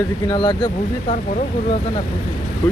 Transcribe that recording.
কিনা লাগছে ভুসি, তারপরেও গরু আছে না খুশি।